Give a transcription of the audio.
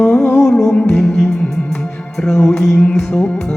วลมเย็นยิ่ง เราอิงซบเข